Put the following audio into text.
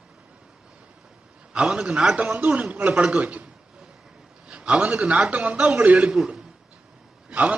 அவனுக்கு நாட்டம் வந்து உங்களை படுக்க வைக்கணும். அவனுக்கு நாட்டம் வந்தா உங்களை எழுப்பி விடணும். அவன்.